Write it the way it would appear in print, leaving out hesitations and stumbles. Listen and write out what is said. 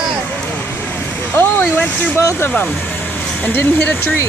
Oh, he went through both of them and didn't hit a tree.